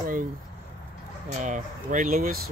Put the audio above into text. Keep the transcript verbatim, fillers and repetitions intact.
Pro uh, Ray Lewis.